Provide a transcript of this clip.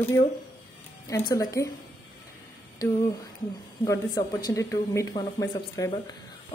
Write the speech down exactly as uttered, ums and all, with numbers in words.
भी हो, I am so lucky to got this opportunity to meet one of my subscriber.